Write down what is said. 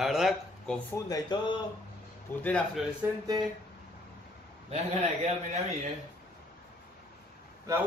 La verdad, con funda y todo, puntera fluorescente. Me dan ganas de quedármela a mí, ¿eh? La